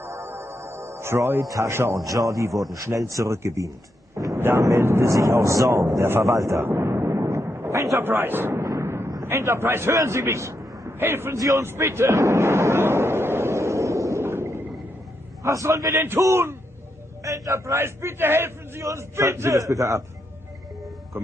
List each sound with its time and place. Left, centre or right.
0.0 s music: right
1.4 s a man's voice: right
1.7 s a man's voice: right
2.0 s a man's voice: right
4.4 s a man's voice: right
6.2 s a man's voice: right
6.6 s a sound: right
8.0 s speech: right
8.6 s artillery fire: right
9.2 s a man's voice: right
11.3 s a man's voice: right
11.6 s a sound: right
15.4 s a man's voice: right